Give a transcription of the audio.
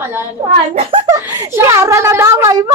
One. Yara na damay.